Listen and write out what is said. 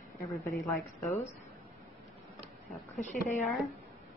Everybody likes those. How cushy they are.